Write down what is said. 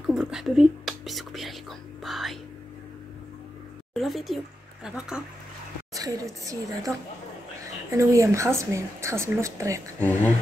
مبروك حبيبي، bisous كبير عليكم، bye. La vidéo راه باقا. تخيلوا هاد السيد هذا أنا وياه مخاصمين، تخاصمنا في الطريق.